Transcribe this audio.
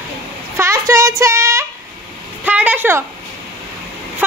First হয়েছে, third আসো।